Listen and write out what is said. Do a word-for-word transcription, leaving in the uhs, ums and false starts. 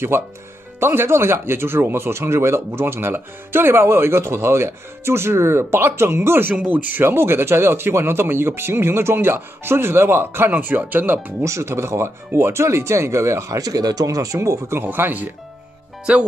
替换。当前状态下，也就是我们所称之为的武装形态了。这里边我有一个吐槽的点，就是把整个胸部全部给它摘掉，替换成这么一个平平的装甲。说句实在话，看上去啊，真的不是特别的好看。我这里建议各位啊，还是给它装上胸部会更好看一些。在。